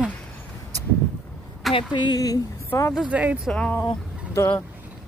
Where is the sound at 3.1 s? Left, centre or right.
Centre.